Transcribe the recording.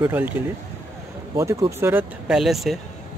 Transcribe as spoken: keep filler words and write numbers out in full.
Hall के लिए। बहुत ही खूबसूरत पैलेस है।